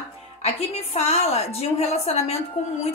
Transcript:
Aqui me fala de um relacionamento com muita